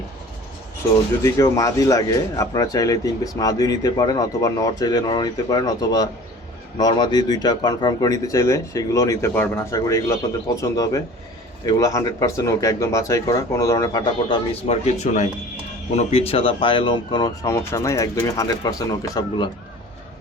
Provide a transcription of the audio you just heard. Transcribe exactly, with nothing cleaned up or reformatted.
So যদি কেউ মাদি লাগে, আপনারা চাইলে তিন পিস মাদিও নিতে পারেন, অথবা নর চাইলে নরও নিতে পারেন, অথবা নরমাদি দুইটা কনফার্ম করে নিতে চাইলে সেগুলোও নিতে পারবেন। আশা করি এগুলো আপনাদের পছন্দ হবে। এগুলো hundred percent okay, একদম বাছাই করা, কোনো ধরনের ফাটা ফোটা মিসমার কিচ্ছু নাই, কোনো পিঠ সাদা পায়ে লোম কোনো সমস্যা নাই, একদমই hundred percent okay সবগুলো।